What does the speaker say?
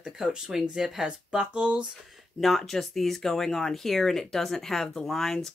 The Coach Swing Zip has buckles, not just these going on here, and it doesn't have the lines.